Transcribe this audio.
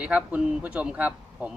ดีครับคุณผู้ชมครับผม